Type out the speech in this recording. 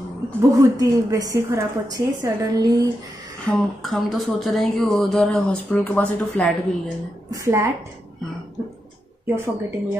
ବହୁତ ହି ବେଶୀ ଖରାପ ଅଛି ସଡନଲି। हम तो सोच रहे हैं कि उधर हॉस्पिटल के पास एक तो फ्लैट भी ले लें। Flat? हाँ। You are forgetting.